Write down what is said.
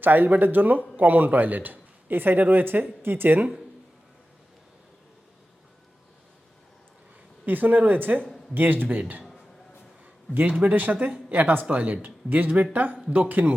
Child বেডের জন্য common toilet. এই সাইডে রয়েছে কিচেন, পিছনে রয়েছে guest bed. Guest বেডের সাথে attach toilet. Guest বেডটা দক্ষিণমুখী।